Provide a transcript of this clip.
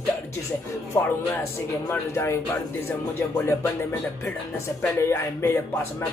दर्जी से फाड़ू ऐसे कि मर जाए वर्दी से। मुझे बोले बंदे मैंने भिड़ने से पहले आए मेरे पास, मैं।